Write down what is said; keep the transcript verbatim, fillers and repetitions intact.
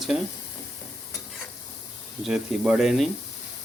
છે, જેથી બળે નહીં.